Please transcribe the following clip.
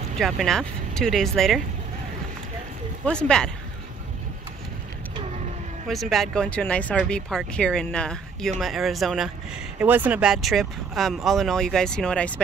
Dropping off 2 days later. Wasn't bad. Wasn't bad going to a nice RV park here in Yuma, Arizona. It wasn't a bad trip. All in all, you guys, you know what I spent?